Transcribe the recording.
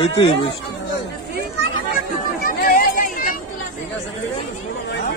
হইতেই।